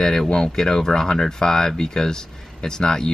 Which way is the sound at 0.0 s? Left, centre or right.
Centre.